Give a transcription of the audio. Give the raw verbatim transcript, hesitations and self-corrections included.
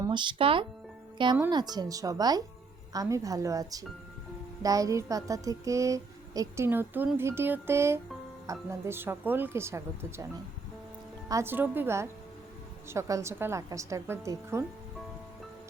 নমস্কার, কেমন আছেন সবাই? আমি ভালো আছি। ডায়েরির পাতা থেকে একটি নতুন ভিডিওতে আপনাদের সকলকে স্বাগত জানাই। আজ রবিবার, সকাল সকাল আকাশটা একবার দেখুন।